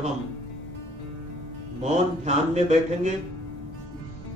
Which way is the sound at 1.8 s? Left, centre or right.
Right.